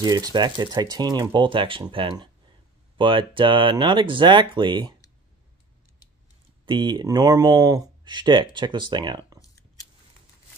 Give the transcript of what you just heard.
You'd expect, a titanium bolt action pen, but not exactly the normal shtick. Check this thing out.